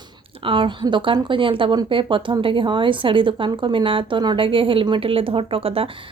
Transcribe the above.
ᱟᱨ ᱫᱚᱠᱟᱱ ᱠᱚ ᱧᱮᱞ ᱛᱟᱵᱚᱱ ᱯᱮ, ᱯᱨᱚᱛᱷᱚᱢ ᱨᱮᱜᱮ ᱦᱚᱸᱜᱼᱚᱭ ᱥᱟᱹᱲᱤ ᱫᱚᱠᱟᱱ ᱠᱚ ᱢᱮᱱᱟᱜᱼᱟ᱾ ᱛᱚ ᱱᱚᱰᱮ ᱜᱮ ᱦᱮᱞᱢᱮᱴ ᱞᱮ ᱫᱚᱦᱚ ᱦᱚᱴᱚ ᱠᱟᱫᱟ᱾